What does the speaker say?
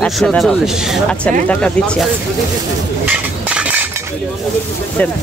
আচ্ছা দাঁড়াও। আচ্ছা আমি টাকা দিচ্ছি, আচ্ছা দেন।